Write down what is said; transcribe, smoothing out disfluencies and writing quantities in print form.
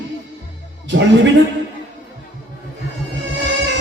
জল নেবে না?